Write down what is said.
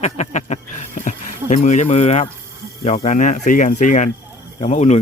ใช้มือใช้มือครับ หยอกกันนะซีกันซีกันเดี๋ยวมาอุดหนุน